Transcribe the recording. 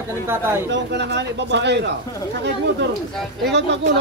Kaning tatay. Ikaw ka na ngani, babae ra. Sakay motor. Ikaw pa ko.